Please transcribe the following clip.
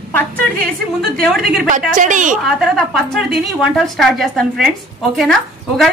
పచ్చడి చేసి ముందు దేవుడి దగ్గర పెట్టేస్తాను. ఆ తర్వాత పచ్చడి తిని వంటలు స్టార్ట్ చేస్తాను ఫ్రెండ్స్, ఓకేనా? ఉగాది.